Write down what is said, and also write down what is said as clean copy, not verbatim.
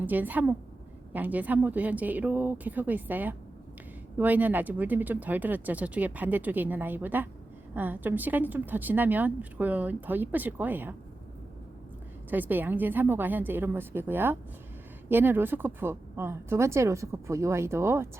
양진 3호, 양진 3호도 현재 이렇게 크고 있어요. 이 아이는 아직 물듦이 좀 덜 들었죠. 저쪽에 반대쪽에 있는 아이보다. 좀 시간이 좀 더 지나면 더 이쁘실 거예요. 저희 집에 양진 3호가 현재 이런 모습이고요. 얘는 로스코프, 두 번째 로스코프, 이 아이도.